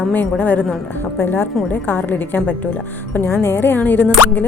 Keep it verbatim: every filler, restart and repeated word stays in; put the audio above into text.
അമ്മയും കൂടെ വരുന്നുണ്ട്. അപ്പോൾ എല്ലാവർക്കും കൂടെ കാറിലിരിക്കാൻ പറ്റില്ല. അപ്പോൾ ഞാൻ നേരെയാണ് ഇരുന്നതെങ്കിൽ.